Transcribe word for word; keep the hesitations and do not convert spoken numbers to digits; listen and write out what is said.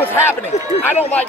What's happening? I don't like.